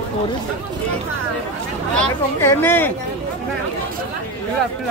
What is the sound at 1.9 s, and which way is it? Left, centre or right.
Speech, centre.